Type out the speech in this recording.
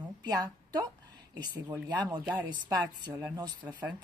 Un piatto e se vogliamo dare spazio alla nostra fantasia.